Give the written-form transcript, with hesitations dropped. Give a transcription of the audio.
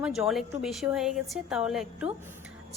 জল একটু বেশি হয়ে গেছে, তাহলে একটু।